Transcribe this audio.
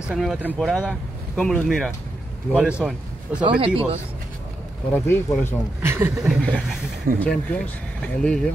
Esta nueva temporada, ¿cómo los mira? ¿Cuáles son los objetivos? Para ti, ¿cuáles son? Champions, la Liga.